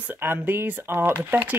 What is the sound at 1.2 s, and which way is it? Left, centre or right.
Speech, right.